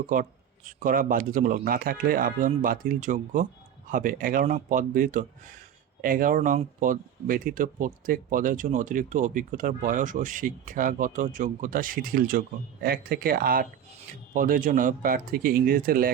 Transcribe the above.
করা বাধ্যতামূলক, না থাকলে আবেদন বাতিলযোগ্য হবে। 11 নং পদ ব্যতীত প্রত্যেক পদের জন্য অতিরিক্ত অভিজ্ঞতার বয়স ও শিক্ষাগত যোগ্যতা শিথিলযোগ্য। 1 থেকে 8 পদের জন্য প্রার্থীকে ইংরেজিতে।